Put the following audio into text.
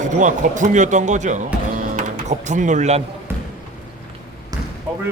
그동안 거품이었던 거죠. 거품 논란.